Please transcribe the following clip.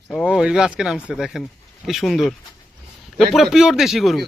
ও, এগুলো আজকে নামছে, দেখেন কি সুন্দর, পুরো পিওর দেশি গরু।